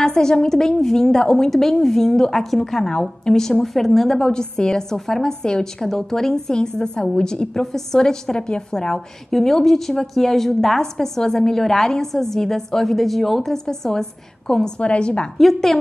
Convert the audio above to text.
Seja muito bem-vinda ou muito bem-vindo aqui no canal. Eu me chamo Fernanda Baldissera, sou farmacêutica, doutora em Ciências da Saúde e professora de terapia floral. E o meu objetivo aqui é ajudar as pessoas a melhorarem as suas vidas ou a vida de outras pessoas com os florais de Bach. E o tema